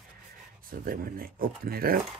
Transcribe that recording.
So then when they open it up,